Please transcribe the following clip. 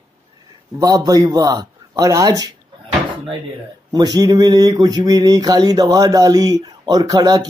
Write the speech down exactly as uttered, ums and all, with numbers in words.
वाह भाई वाह। और आज सुनाई दे रहा है, मशीन भी नहीं, कुछ भी नहीं, खाली दवा डाली और खड़ा।